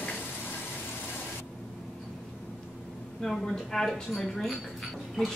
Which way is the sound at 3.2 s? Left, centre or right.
Centre.